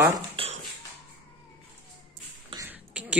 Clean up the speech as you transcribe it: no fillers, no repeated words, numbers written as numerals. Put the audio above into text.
Quarto. Que